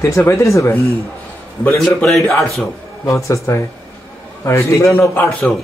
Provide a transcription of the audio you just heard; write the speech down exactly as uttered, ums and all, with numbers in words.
तीन सौ पैंतीस रुपये। ब्लेंडर प्राइड आठ सौ। बहुत सस्ता है। और सिमरन ऑफ आठ सौ।